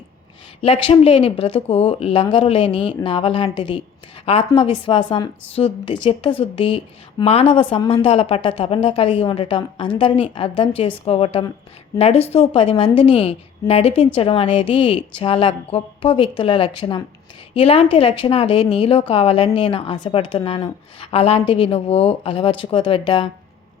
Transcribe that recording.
లక్ష్యం లేని బ్రతుకు లంగరు లేని నావలాంటిది. ఆత్మవిశ్వాసం, శుద్ధి, చిత్తశుద్ధి, మానవ సంబంధాల పట్ల తపన కలిగి ఉండటం, అందరినీ అర్థం చేసుకోవటం, నడుస్తూ 10 మందిని నడిపించడం అనేది చాలా గొప్ప వ్యక్తుల లక్షణం. ఇలాంటి లక్షణాలే నీలో కావాలని నేను ఆశపడుతున్నాను. అలాంటివి నువ్వు అలవర్చుకోవద్దా.